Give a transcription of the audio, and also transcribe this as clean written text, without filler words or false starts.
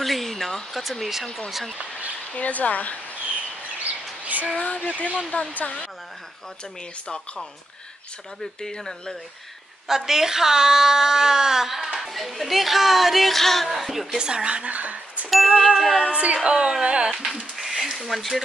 รีเนาะก็จะมีช่างกงช่าง นี่นะจ๊ะ Sara Beauty London จ้ามาแล้วนะคะก็จะมีสต็อกของ Sara Beauty เท่านั้นเลย สวัสดีค่ะ สวัสดีค่ะสวัสดีค่ะ อยู่พี่ซาร่านะคะ สวัสดีค่ะ CEO นะคะ เป็นวันที่